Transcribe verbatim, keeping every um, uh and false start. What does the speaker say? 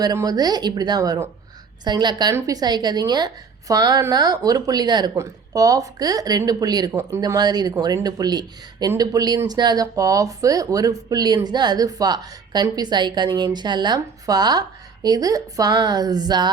வரும்போது இப்படி தான் வரும், சரிங்களா? கன்ஃபியூஸ் ஆகிக்காதீங்க. ஃபானா ஒரு புள்ளி தான் இருக்கும், காஃப்க்கு ரெண்டு புள்ளி இருக்கும். இந்த மாதிரி இருக்கும். ரெண்டு புள்ளி ரெண்டு புள்ளி இருந்துச்சுன்னா அது காஃபு, ஒரு புள்ளி இருந்துச்சுன்னா அது ஃபா. கன்ஃபியூஸ் ஆகிக்காதீங்க இன்ஷால்லா. ஃபா, இது ஃபா ஜா.